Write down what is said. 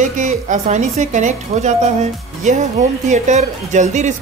के आसानी से कनेक्ट हो जाता है। यह होम थिएटर जल्दी।